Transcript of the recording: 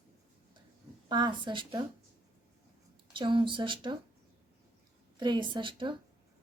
65, 64, 63.